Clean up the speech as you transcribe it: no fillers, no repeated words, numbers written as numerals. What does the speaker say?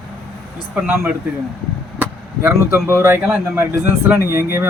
Miss பண்ணாமல் எடுத்துக்கோங்க. 250 ரூபாய்க்கெல்லாம் இந்த மாதிரி டிசைன்ஸ்லாம் நீங்கள் எங்கேயுமே.